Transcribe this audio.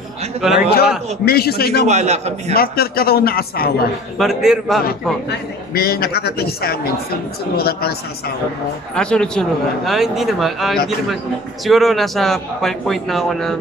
Walang John, may issue sa'yo ng Maniniwala kami, ha? Martyr ka raw na asawa. Martir, bakit po? May nakarating sa amin, sunod-sunuran ka na sa asawa mo. Ah, sunod-sunod. Ah, hindi naman. Ah, hindi naman. Siguro nasa point na ako ng